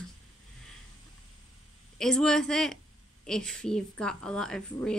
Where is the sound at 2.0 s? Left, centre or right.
Centre.